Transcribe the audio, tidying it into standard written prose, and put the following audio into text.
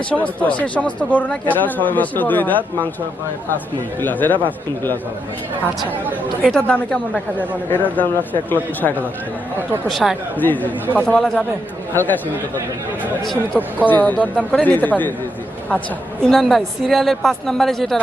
সে সমস্ত গরু নাকি আপনার এটা সবে মাত্র দুই বেশি বড় হয়? দাঁত, মাংস প্রায় 5 মণ প্লাস, এটা 5 মণ প্লাস হবে। আচ্ছা, তো এটার দামে কেমন রাখা যায় বলেন? এটার দাম রাখছে 1,60,000 টাকা। 1,60,000। জি জি জি। কথা বলা যাবে? হালকা সীমিত দরদাম। সীমিত দরদাম করে নিতে পারবে। জি। আচ্ছা ইমরান ভাই, সিরিয়ালের 5 নম্বরে যেটা।